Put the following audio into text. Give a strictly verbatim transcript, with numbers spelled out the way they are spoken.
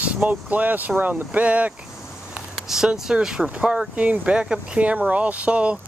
Smoke glass around the back, sensors for parking, backup camera also.